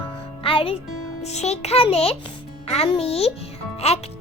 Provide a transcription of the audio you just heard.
আর সেখানে আমি এক।